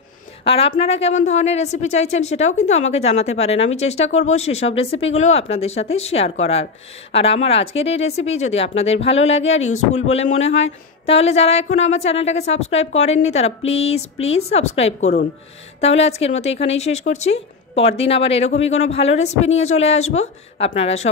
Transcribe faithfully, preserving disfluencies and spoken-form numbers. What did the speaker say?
আর আপনারা কেমন ধরনের রেসিপি চাইছেন সেটাও কিন্তু আমাকে জানাতে পারেন, আমি চেষ্টা করব সেসব রেসিপিগুলো আপনাদের সাথে শেয়ার করার। আর আমার আজকের এই রেসিপি যদি আপনাদের ভালো লাগে আর ইউজফুল বলে মনে হয়, তাহলে যারা এখন আমার চ্যানেলটাকে সাবস্ক্রাইব করেননি তারা please please subscribe করুন। তাহলে আজকের মতো এখানেই শেষ করছি। পরদিন আবার এরকমই কোনো ভালো রেসিপি নিয়ে চলে আসবো। আপনারা সব।